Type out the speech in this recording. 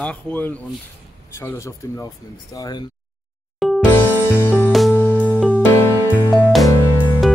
Nachholen und ich halte euch auf dem Laufenden. Bis dahin.